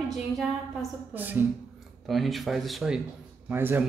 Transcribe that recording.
Rapidinho já passa o pano. Sim. Então a gente faz isso aí. Mas é